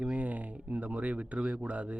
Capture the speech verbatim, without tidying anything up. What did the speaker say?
இந்த முறையை விட்டுறவே கூடாது.